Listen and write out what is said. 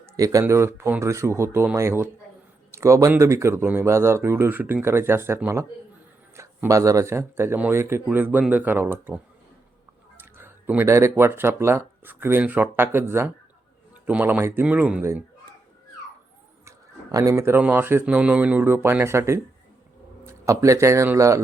एखाद्या वेळेस phone receive होतो, नाही होत किंवा बंद बी करतो मी. बाजारात व्हिडिओ शूटिंग करायचे असतात मला बाजाराच्या, त्याच्यामुळे एक एक वेळेस बंद करावा लागतो. तुम्ही डायरेक्ट व्हॉट्सअपला स्क्रीनशॉट टाकत जा, तुम्हाला माहिती मिळून जाईल. आणि मित्रांनो, असेच नवनवीन व्हिडिओ पाहण्यासाठी आपल्या चॅनलला.